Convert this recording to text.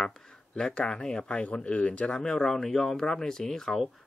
และการให้อภัยคนอื่นจะทำให้เรายอมรับในสิ่งที่เขา